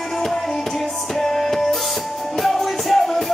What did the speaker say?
To any distance. No one's ever.